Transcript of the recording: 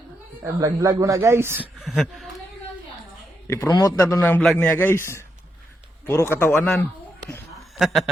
Ay, vlog-vlog mo na, guys. I-promote na to ng vlog niya, guys. Puro katawanan.